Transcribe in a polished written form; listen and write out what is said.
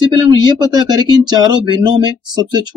पहले हम ये पता करें कि इन चारों भिन्नों में सबसे